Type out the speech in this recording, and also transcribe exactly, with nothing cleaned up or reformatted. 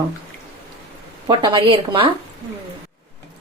போட்ட மாதிரியே இருக்குமா?